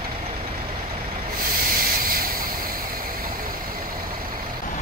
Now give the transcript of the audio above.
(no speech)